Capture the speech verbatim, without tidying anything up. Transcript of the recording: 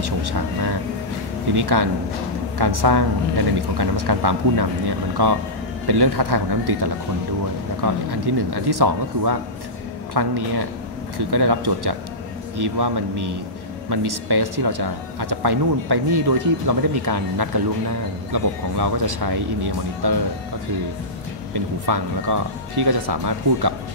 โฉงฉางมาก ทีนี้การการสร้าง dynamic ของการนมัสการตามผู้นำเนี่ยมันก็เป็นเรื่องท้าทายของนักดนตรีแต่ละคนด้วย แล้วก็อันที่หนึ่งอันที่สองก็คือว่า ครั้งนี้คือก็ได้รับโจทย์จากอีฟว่ามันมีมันมี space ที่เราจะอาจจะไปนู่นไปนี่โดยที่เราไม่ได้มีการนัดกันล่วงหน้า ระบบของเราก็จะใช้ in-ear monitor ก็คือ เป็นหูฟังแล้วก็พี่ก็จะสามารถพูดกับ